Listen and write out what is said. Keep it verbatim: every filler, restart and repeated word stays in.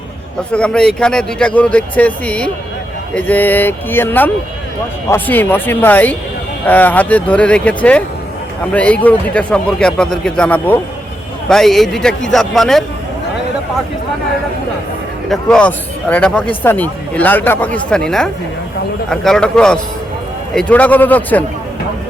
দর্শক, আমরা এখানে দুইটা গরু দেখতেছি। এই যে কি এর নাম? অসীম। অসীম ভাই আহ, হাতে ধরে রেখেছে। আমরা এই গরু দুইটা সম্পর্কে আপনাদেরকে জানাবো। ভাই, এই দুইটা কি জাত মানের? এটা পাকিস্তানি আর এটা কুড়া। এটা ক্রস আর এটা পাকিস্তানি। এই লালটা পাকিস্তানি না? আর কালোটা ক্রস। এই জোড়া কত যাচ্ছেন?